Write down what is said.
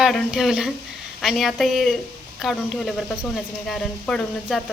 काढून ठेवलं आणि आता हे काढून ठेवलं बरं का सोन्याचं मी, कारण पडूनच जातं.